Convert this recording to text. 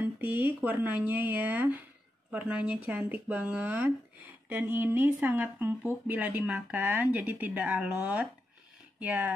Cantik warnanya ya, warnanya cantik banget. Dan ini sangat empuk bila dimakan, jadi tidak alot. Ya.